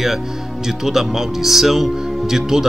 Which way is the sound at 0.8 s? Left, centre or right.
Centre.